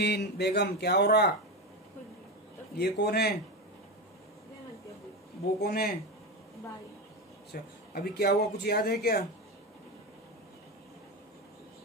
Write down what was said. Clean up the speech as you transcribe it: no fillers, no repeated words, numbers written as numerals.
बेगम क्या हो रहा? ये कौन है? वो कौन है? अच्छा, अभी क्या हुआ कुछ याद है क्या?